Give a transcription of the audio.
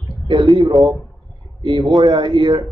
el libro y voy a ir.